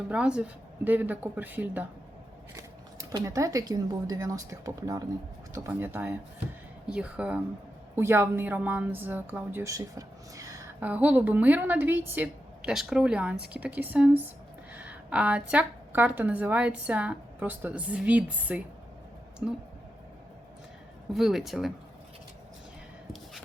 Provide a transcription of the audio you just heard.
Зобразив Девіда Копперфільда. Пам'ятаєте, який він був в 90-х популярний? Хто пам'ятає їх уявний роман з Клаудією Шифер? Голуби миру на двійці, теж кроуліанський такий сенс. А ця карта називається просто "Звідси". Ну, вилетіли.